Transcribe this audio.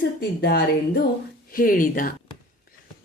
ಸುತ್ತಿದ್ದಾರೆಂದು ಹೇಳಿದ.